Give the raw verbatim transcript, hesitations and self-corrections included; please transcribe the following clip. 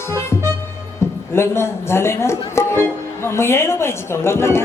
लग्न झालंय ना? मग मग यायला पाहिजे का हो? लग्न.